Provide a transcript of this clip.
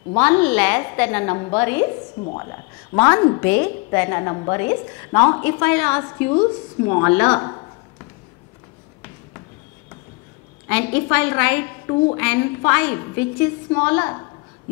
One less than a number is smaller. One big than a number is. Now if I ask you smaller, and if I write 2 and 5, which is smaller?